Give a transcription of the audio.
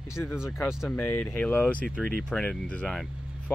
He said those are custom made halos he 3D printed and designed.